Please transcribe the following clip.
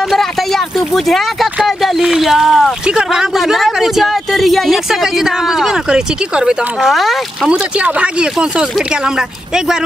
हमरा तऽ यार तू बुझा के कह देली। की करबै अहाँ बुझबे ना करै छी। बुझैत रहियै। नीक से कहै छी तऽ अहाँ बुझबे ना करै छी, की करबै तऽ हम? हमहूँ तऽ छियै अभागी, कोन सोच भेट गेल हमरा एक बार।